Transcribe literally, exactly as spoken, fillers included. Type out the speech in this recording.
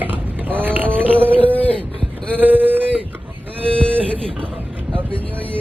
Oy! Oy! Oy! Happy New Year!